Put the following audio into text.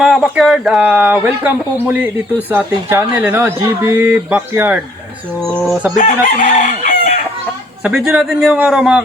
Mga backyard, welcome po muli dito sa ating channel, ano, GB Backyard. So, sa video natin ngayong araw, mga